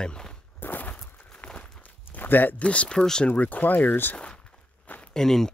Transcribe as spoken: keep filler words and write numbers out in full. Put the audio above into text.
That this person requires an